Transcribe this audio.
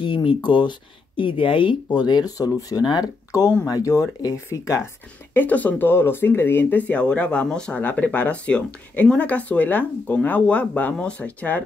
Químicos y de ahí poder solucionar con mayor eficaz. Estos son todos los ingredientes y ahora vamos a la preparación. En una cazuela con agua vamos a echar